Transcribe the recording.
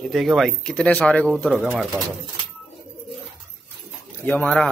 ये देखिए भाई कितने सारे कबूतर हो गए हमारे पास अब। ये हमारा।